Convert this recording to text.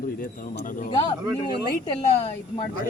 ಇದೇ ತರ ಮಾಡೋದು. ಈಗ ನೀವು ಲೈಟ್ ಎಲ್ಲ ಇದು ಮಾಡ್ಬೇಕು.